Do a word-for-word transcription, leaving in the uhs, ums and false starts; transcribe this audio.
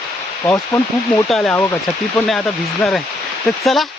पाऊस पण खूप मोठा आला. हवं का, छत्री पण नाही, आता भिजणार आहे. तर चला.